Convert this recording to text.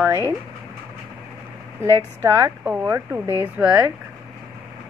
Fine. Let's start our today's work.